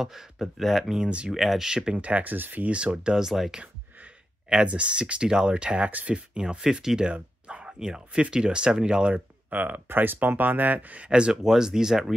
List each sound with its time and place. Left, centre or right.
0.0 s speech: centre
1.7 s speech: centre
2.0 s speech: right
3.3 s speech: centre
4.6 s speech: right
7.1 s a sound: right
8.2 s speech: centre; by 11.1 s right
11.1 s speech: right
11.4 s speech: centre